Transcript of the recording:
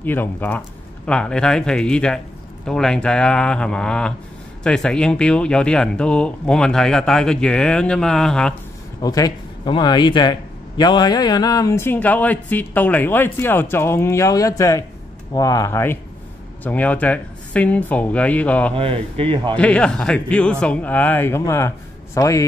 呢度唔講啦。嗱，你睇譬如呢隻都靚仔啊，係嘛？即係石英錶，有啲人都冇問題㗎，但係個樣啫嘛嚇。OK，咁啊呢隻又係一樣啦，5900，喂，折到嚟，喂，之後仲有一隻，哇係，仲有隻 Sinful 嘅呢個係機械機械錶送，唉咁啊，所以。